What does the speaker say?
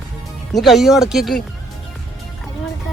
നീ കൈ മടക്കിയേക്ക്.